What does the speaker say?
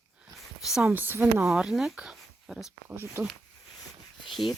В сам свинарник. Зараз покажу тут вхід.